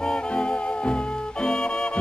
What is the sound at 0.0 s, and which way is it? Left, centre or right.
Music, left.